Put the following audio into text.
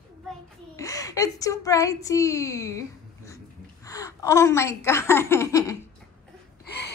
It's too brighty. Oh my God.